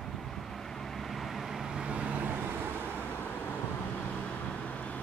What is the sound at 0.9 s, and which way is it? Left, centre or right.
Vehicle, centre.